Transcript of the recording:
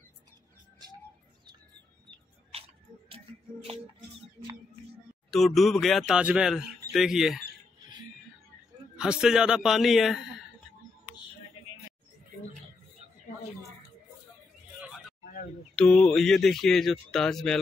तो डूब गया ताजमहल, देखिए हद से ज़्यादा पानी है। तो ये देखिए जो ताजमहल।